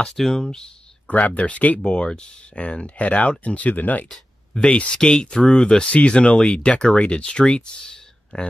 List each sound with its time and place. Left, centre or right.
0.1 s speech: centre
1.0 s speech: left
1.9 s speech: left
4.6 s speech: left